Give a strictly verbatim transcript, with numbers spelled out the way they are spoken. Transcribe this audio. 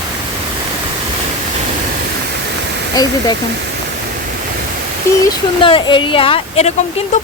এই যে দেখেন কি সুন্দর এরিয়া, এরকম কিন্তু।